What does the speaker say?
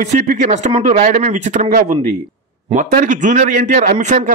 వైసీపీకి నష్టమంటూ రాయడమే విచిత్రంగా ఉంది. మొత్తానికి జూనియర్ ఎన్టీఆర్ అమిత్ షాను.